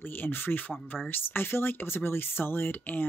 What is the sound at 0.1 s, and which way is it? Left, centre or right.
Speech, left.